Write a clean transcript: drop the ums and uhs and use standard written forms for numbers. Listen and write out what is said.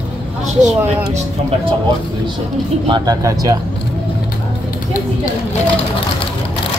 Make these come back to life, these. Mata gajah.